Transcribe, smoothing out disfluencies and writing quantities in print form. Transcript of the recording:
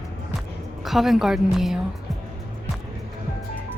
Covent Garden이에요.